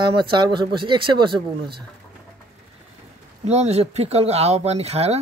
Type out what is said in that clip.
आमा 4 वर्षपछि 100 वर्ष पुग्नुहुन्छ। ल नि, यो फिक्कलको हावापानी खाएर।